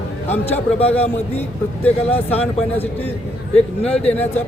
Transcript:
आमच्या प्रभागामध्ये प्रत्येकाला सांडपाण्यासाठी एक नळ देण्याचा.